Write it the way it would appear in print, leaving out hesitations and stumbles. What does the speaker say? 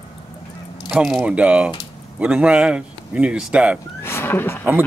Come on, dog. With the rhymes, you need to stop it. I'm gonna